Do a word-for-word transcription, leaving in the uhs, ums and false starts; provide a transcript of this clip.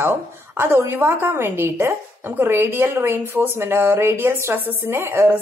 അത് ഒഴിവാക്കാൻ വേണ്ടിയിട്ട് നമുക്ക് radial reinforcement, radial സ്ട്രെസ്സസിനെ.